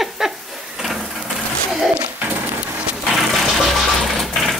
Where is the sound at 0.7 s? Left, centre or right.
Centre.